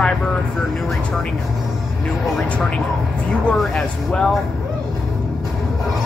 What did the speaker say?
If you're a new or returning viewer as well.